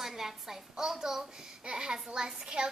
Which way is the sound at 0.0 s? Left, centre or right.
Centre.